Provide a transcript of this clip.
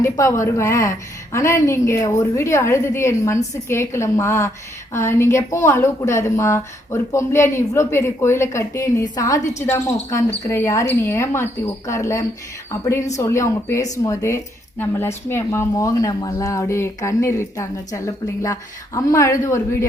கண்டிப்பாக வருவேன். ஆனால் நீங்கள் ஒரு வீடியோ அழுதது என் மனசு கேட்கலம்மா. நீங்கள் எப்பவும் அழுவக்கூடாதும்மா. ஒரு பொம்பளையா நீ இவ்வளோ பெரிய கோயிலை கட்டி நீ சாதிச்சுதாம்மா உட்காந்துருக்குற, யாரையும் நீ ஏமாற்றி உட்காரல அப்படின்னு சொல்லி அவங்க பேசும்போது நம்ம லட்சுமி அம்மா மோகன் அம்மாலாம் அப்படியே கண்ணீர் விட்டாங்க. செல்ல பிள்ளைங்களா, அம்மா அழுது ஒரு வீடியோ.